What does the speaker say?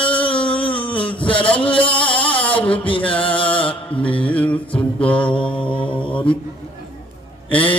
أنزل الله بها من سلطان.